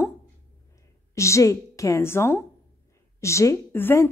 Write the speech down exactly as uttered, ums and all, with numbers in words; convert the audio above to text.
J'ai quinze ans. J'ai vingt.